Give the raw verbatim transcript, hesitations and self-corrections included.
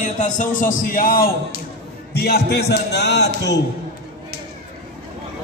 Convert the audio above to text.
Orientação social, de artesanato.